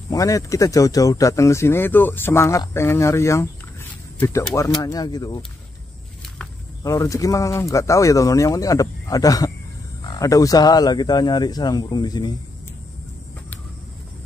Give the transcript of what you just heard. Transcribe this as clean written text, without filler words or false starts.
Makanya kita jauh-jauh datang ke sini itu semangat pengen nyari yang beda warnanya gitu. Kalau rezeki mah nggak tahu ya teman-teman. Yang penting ada usaha lah kita nyari sarang burung di sini.